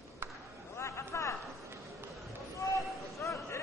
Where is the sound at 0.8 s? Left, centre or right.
Left.